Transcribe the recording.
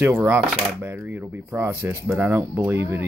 Silver oxide battery, it'll be processed, but I don't believe it